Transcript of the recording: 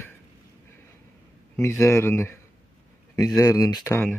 Mizerny. W mizernym stanie.